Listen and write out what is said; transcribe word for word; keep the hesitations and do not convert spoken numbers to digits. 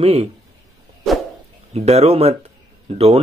Me. डरो मत। Don't.